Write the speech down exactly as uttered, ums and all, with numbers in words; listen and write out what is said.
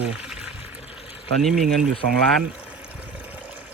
ตอนนี้มีเงินอยู่สองล้าน